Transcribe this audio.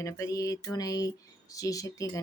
கணபதியே துணை. ஸ்ரீ சக்தி.